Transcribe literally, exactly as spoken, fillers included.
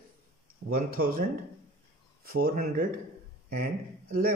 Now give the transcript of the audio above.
one thousand four hundred and eleven.